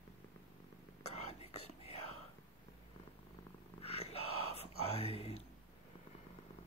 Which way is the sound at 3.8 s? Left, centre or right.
Left.